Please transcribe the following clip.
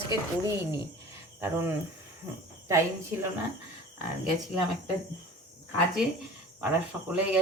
আজকে করিনি, কারণ টাইম ছিল না, আর গেছিলাম একটা কাজে, পাড়ার সকলেই।